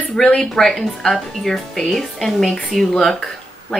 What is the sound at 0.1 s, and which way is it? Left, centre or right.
Speech, centre.